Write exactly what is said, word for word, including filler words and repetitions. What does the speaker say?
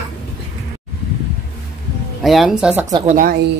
Ayan, sasaksak ko na.